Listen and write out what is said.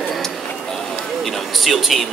You know, SEAL Team.